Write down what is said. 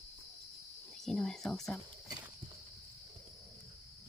กี่หน่วยสองสาม